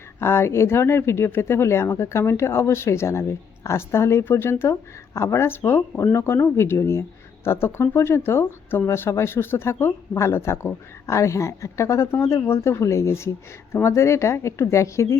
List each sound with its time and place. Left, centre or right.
0.2 s speech: left